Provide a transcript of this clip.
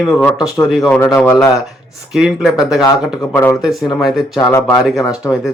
రొట్ట స్టోరీగా ఉండడం వల్ల screen play పెద్దగా ఆకట్టుకోకపోవడం వల్ల సినిమా అయితే చాలా భారీగా నష్టం అయితే.